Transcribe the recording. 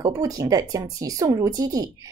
够不停地将其送入基地。